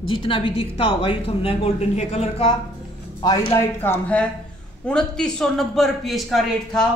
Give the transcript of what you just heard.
जितना भी दिखता होगा ये थमने गोल्डन है कलर का, हाईलाइट काम है। 2990 रुपये इसका रेट था।